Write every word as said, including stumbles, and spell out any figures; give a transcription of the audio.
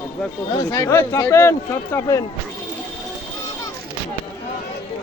চাপেন, সব চাপেন।